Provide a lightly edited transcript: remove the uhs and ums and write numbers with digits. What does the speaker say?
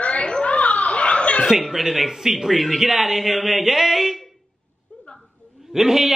This ain't Brendan ain't Sea Breezy. Get out of here, man. Yay! Let me hear.